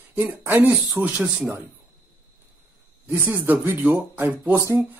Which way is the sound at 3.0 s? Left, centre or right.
Right.